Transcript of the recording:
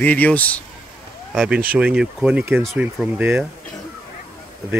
Videos, I've been showing you Connie can swim from there.